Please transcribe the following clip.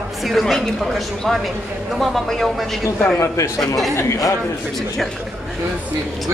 Всій родині покажу, мамі. Ну, мама моя у мене Ну, там відбере. написано твій адрес. Дуже дякую.